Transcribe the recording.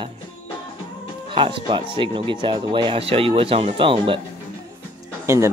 hotspot signal gets out of the way, I'll show you what's on the phone. But in the